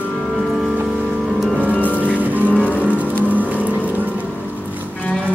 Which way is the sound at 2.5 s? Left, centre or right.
Left.